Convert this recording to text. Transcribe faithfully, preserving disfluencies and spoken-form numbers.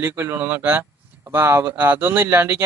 കൊല്ലണമെന്നൊക്കെ. അപ്പൊ അതൊന്നും ഇല്ലാണ്ടിരിക്കാൻ.